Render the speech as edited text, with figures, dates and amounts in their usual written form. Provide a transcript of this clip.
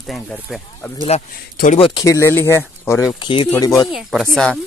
हैं घर पे। अभी फिलहाल थोड़ी बहुत खीर ले ली है और खीर थोड़ी बहुत प्रसाद।